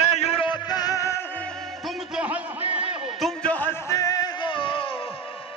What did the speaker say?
यूं रोता हूँ, तुम तो हंसते हो, तुम जो हंसते हो।